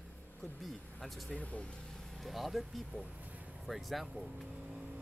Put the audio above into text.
Could be unsustainable to other people. For example,